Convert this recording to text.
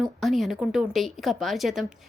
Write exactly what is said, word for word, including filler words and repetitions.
అని అనుకుంటూ ఉంటే ఇక పారిజాతం.